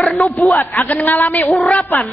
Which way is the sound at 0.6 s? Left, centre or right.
Left.